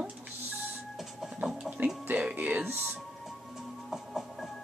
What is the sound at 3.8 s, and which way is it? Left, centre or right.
Music, centre.